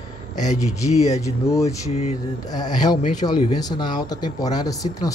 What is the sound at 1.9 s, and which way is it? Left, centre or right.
Speech, left.